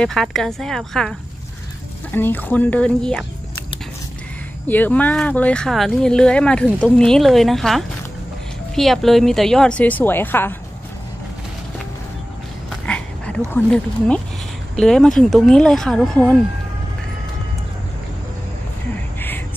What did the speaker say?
ไปผัดกะแซ่บค่ะ อันนี้คนเดินเหยียบ เยอะมากเลยค่ะ นี่เลื้อยมาถึงตรงนี้เลยนะคะ เพียบเลยมีแต่ยอดสวยๆค่ะ พาทุกคนเดินดูเห็นไหม เลื้อยมาถึงตรงนี้เลยค่ะทุกคน